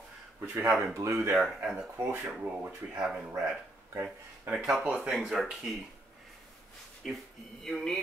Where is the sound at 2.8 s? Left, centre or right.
Right.